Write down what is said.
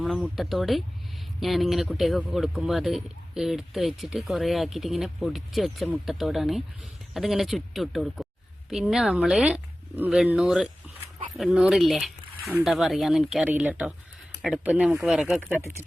നമ്മളെ മുട്ടത്തോട് ഞാനിങ്ങനെ കുട്ടികൾക്കൊക്കെ കൊടുക്കുമ്പോൾ അത് എടുത്ത് വെച്ചിട്ട് കുറേ ആക്കിയിട്ട് ഇങ്ങനെ പൊടിച്ച് വെച്ച മുട്ടത്തോടാണ്, അതിങ്ങനെ ചുറ്റും ഇട്ട് കൊടുക്കും. പിന്നെ നമ്മൾ വെണ്ണൂറില്ലേ, എന്താ പറയാന്ന് എനിക്കറിയില്ല കേട്ടോ. അടുപ്പിൽ നമുക്ക് വിറകൊക്കെ കത്തിച്ചിട്ട്.